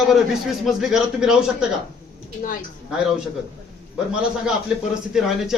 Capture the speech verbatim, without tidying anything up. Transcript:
बरं, वीस वीस मजली घरात तुम्ही राहू शकता का? नाही. नाही राहू शकत. बरं, मला सांगा, आपली परिस्थिती राहण्याची.